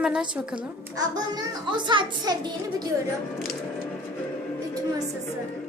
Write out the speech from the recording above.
Hemen aç bakalım. Ablamın o saati sevdiğini biliyorum. Ütü masası.